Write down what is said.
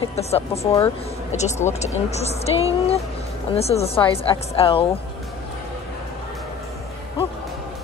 Picked this up before. It just looked interesting. And this is a size XL. Oh.